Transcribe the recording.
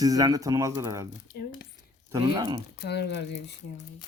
Sizden de tanımazlar herhalde. Emin misin? Tanırlar mı? Tanırlar diye düşünüyorum.